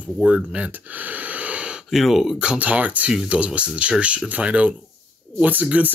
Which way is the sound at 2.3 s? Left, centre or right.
Right.